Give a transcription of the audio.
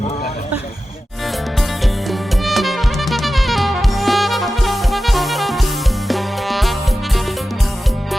(no speech)